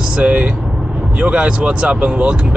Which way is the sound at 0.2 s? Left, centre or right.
Right.